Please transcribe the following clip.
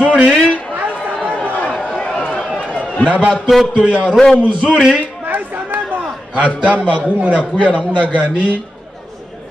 Mzuri na batoto ya roho mzuri, hata magumu nakuya namuna gani.